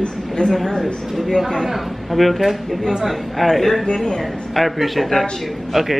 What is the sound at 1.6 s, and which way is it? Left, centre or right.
Speech, centre.